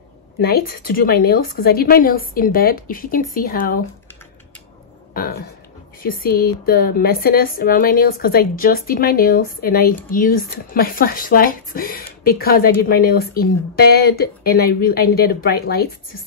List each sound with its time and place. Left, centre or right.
0.4 s a woman's voice: left
5.1 s a sound: left
6.0 s a woman's voice: left